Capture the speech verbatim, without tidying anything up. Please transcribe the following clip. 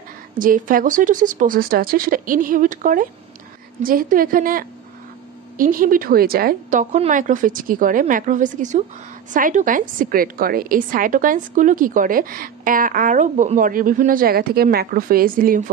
যে ফ্যাগোসাইটোসিস প্রসেসটা আছে সেটা ইনহিবিট করে। যেহেতু এখানে ইনহিবিট হয়ে যায়, তখন ম্যাক্রোফেজ কী করে? ম্যাক্রোফেজ কিছু সাইটোকাইন সিক্রেট করে। এই সাইটোকাইন্সগুলো কি করে? আরও বডির বিভিন্ন জায়গা থেকে ম্যাক্রোফেজ, লিম্ফো।